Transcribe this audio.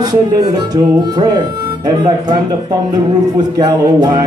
Said a little prayer, and I climbed up on the roof with Galloway.